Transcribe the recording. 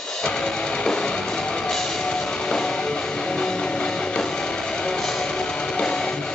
(no speech)